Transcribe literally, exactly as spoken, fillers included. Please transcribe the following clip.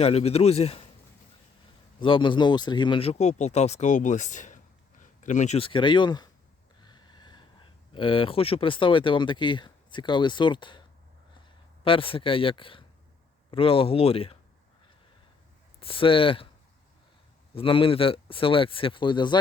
Любі друзі, з вами знову Сергій Менжуков, Полтавська область, Кременчуцький район. Е, Хочу представити вам такий цікавий сорт персика, як Royal Glory. Це знаменита селекція Флойда.